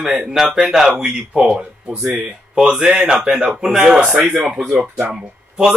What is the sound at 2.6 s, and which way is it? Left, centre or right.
Speech, centre.